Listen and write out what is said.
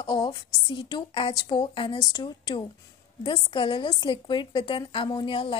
Of C2H4NH2 2. This colorless liquid with an ammonia-like